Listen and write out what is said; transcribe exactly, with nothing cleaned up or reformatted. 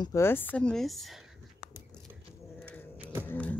Person wees.